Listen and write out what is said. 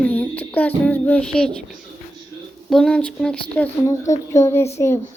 Tıklarsanız böyle şey çıkıyor. Bundan çıkmak istiyorsanız da CODS'ye basın.